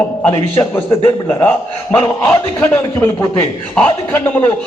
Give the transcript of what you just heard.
అనే విషయానికి వస్తే దేవుని బిడ్డలారా, మనం ఆది ఖండానికి వెళ్ళిపోతే ఆది ఖండములో